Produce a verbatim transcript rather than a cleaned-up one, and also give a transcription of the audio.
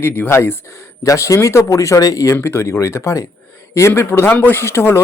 Device যা সীমিত পরিসরে ইএমপি তৈরি করে দিতে পারে। ইএমপির প্রধান বৈশিষ্ট্য হলো।